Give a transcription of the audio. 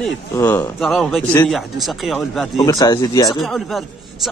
Wah. Zid. Yeɛdu, صقيع البرد. Umi qqaren zid yeɛdu? صقيع البرد.